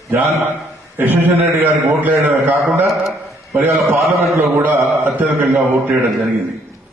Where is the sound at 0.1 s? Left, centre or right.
Right.